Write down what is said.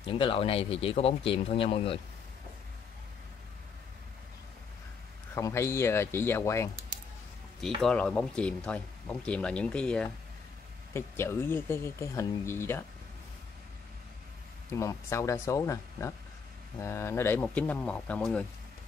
Những cái loại này thì chỉ có bóng chìm thôi nha mọi người, không thấy chỉ gia quan, chỉ có loại bóng chìm thôi. Bóng chìm là những cái chữ với cái hình gì đó, nhưng mà sau đa số nè đó, nó để 1951 nè mọi người.